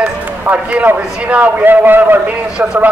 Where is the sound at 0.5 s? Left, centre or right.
Right.